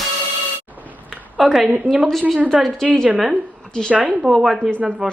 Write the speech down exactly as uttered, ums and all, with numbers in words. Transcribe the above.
Okej, nie mogliśmy się zdecydować, gdzie jedziemy dzisiaj, bo ładnie jest na dworze.